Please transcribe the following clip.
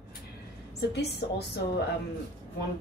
So this is also one.